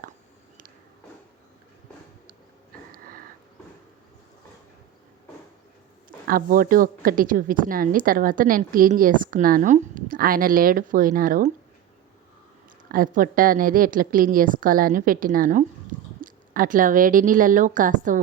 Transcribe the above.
ఆ బోటి ఒక్కటి చూపించిన అండి. తర్వాత నేను క్లీన్ చేసుకున్నాను. ఆయన లేడు, పోయినారు. అది పొట్ట అనేది ఎట్లా క్లీన్ చేసుకోవాలని పెట్టినాను. అట్లా వేడి నీళ్ళల్లో కాస్త.